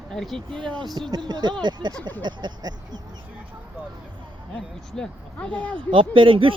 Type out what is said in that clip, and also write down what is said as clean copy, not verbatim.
Erkekliğe laf sürdürmüyor ama haklı çıktı. Heh, güçlü. Hadi Ayaz güçlü. Aferin güç.